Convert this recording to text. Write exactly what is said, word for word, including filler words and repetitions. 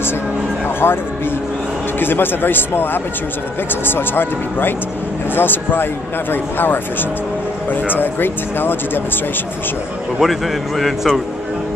How hard it would be, because they must have very small apertures of the pixels, so it's hard to be bright, and it's also probably not very power efficient. But it's Yeah. a great technology demonstration for sure. But what do you think? And, and so.